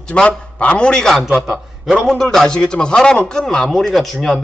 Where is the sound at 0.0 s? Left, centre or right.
Centre.